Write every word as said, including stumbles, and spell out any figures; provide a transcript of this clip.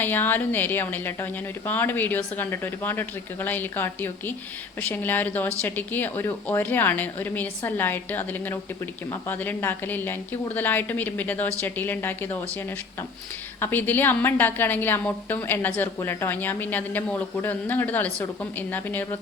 ആയാലും നേരെയാവണില്ല കേട്ടോ. ഞാൻ ഒരുപാട് വീഡിയോസ് കണ്ടിട്ട് ഒരുപാട് ട്രിക്കുകൾ അതിൽ കാട്ടി നോക്കി. പക്ഷേങ്കിൽ ആ ഒരു ദോശച്ചട്ടിക്ക് ഒരു ഒരാണ്, ഒരു മിനുസല്ലായിട്ട് അതിലിങ്ങനെ ഒട്ടിപ്പിടിക്കും. അപ്പോൾ അതിലുണ്ടാക്കലില്ല. എനിക്ക് കൂടുതലായിട്ടും ഇരുമ്പിന്റെ ദോശച്ചട്ടിയിൽ ഉണ്ടാക്കിയ ദോശയാണ് ഇഷ്ടം. അപ്പോൾ ഇതിൽ അമ്മ ഉണ്ടാക്കുകയാണെങ്കിൽ അമ്മ ഒട്ടും എണ്ണ ചേർക്കൂല കേട്ടോ. ഞാൻ പിന്നെ അതിന്റെ മുകളിൽ കൂടെ ഒന്നും അങ്ങോട്ട് തളിച്ചു കൊടുക്കും. എന്നാൽ പിന്നെ.